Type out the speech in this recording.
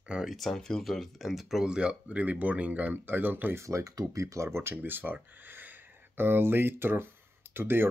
It's unfiltered and probably really boring. I don't know if like two people are watching this far. Later today or